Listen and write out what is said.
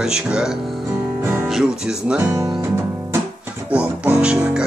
Зрачках желтизна, у опавших.